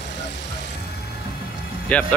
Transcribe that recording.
Yep,